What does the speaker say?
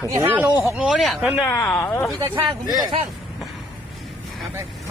นี่5 โล6 โลเนี่ย นั่นน่ะ มีตาช่างคุณมีตาช่าง